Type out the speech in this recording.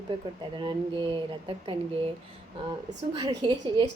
ರೂಪಾಯಿ ಕೊಡ್ತಾಯಿದ್ರು ನನಗೆ, ಲತಕ್ಕನಿಗೆ, ಸುಮಾರು ಎಷ್ಟು.